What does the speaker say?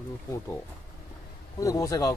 るほど。これで合成川。